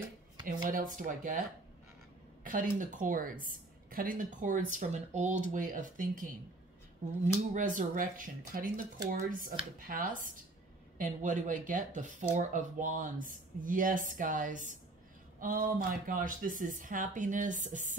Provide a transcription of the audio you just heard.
And what else do I get? Cutting the cords. Cutting the cords from an old way of thinking. New resurrection. Cutting the cords of the past. And what do I get? The Four of Wands. Yes, guys. Oh my gosh, this is happiness,